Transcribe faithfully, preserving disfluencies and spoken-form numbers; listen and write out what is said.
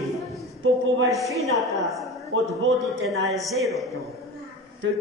по површината од водите на езерото. Тој.